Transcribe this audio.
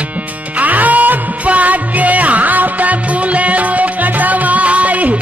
आपा के हाथ कुले वो कटवाई।